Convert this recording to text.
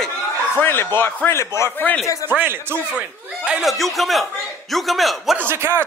Friendly, boy. Friendly, boy. Friendly. Friendly. Too friendly. Hey, look, you come here. You come here. What is Jakai?